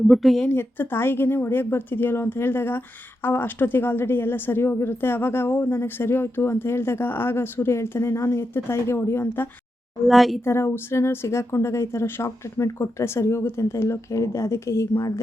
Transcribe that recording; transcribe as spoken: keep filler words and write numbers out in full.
ಬಿಟ್ಟು ಏನು ಹೆತ್ತ ತಾಯಿಗೇನೆ ಹೊಡೆಯೋಕೆ ಬರ್ತಿದೆಯಲ್ಲೋ ಅಂತ ಹೇಳಿದಾಗ ಅವ ಅಷ್ಟೊತ್ತಿಗೆ ಆಲ್ರೆಡಿ ಎಲ್ಲ ಸರಿ ಹೋಗಿರುತ್ತೆ. ಆವಾಗ ಓ ನನಗೆ ಸರಿ ಹೋಯ್ತು ಅಂತ ಹೇಳಿದಾಗ ಆಗ ಸೂರ್ಯ ಹೇಳ್ತಾನೆ, ನಾನು ಹೆತ್ತ ತಾಯಿಗೆ ಹೊಡೆಯೋ ಅಂತ ಅಲ್ಲ, ಈ ಥರ ಉಸಿರೇನಾದ್ರು ಸಿಗಾಕೊಂಡಾಗ ಈ ಥರ ಶಾಕ್ ಟ್ರೀಟ್ಮೆಂಟ್ ಕೊಟ್ಟರೆ ಸರಿ ಹೋಗುತ್ತೆ ಅಂತ ಎಲ್ಲೋ ಕೇಳಿದ್ದೆ, ಅದಕ್ಕೆ ಹೀಗೆ ಮಾಡಿದೆ.